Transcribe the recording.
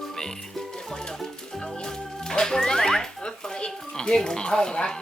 นี่ คนเหรอเอางี้ คนแล้วนะคนละอีก นี่หุงข้าวนะ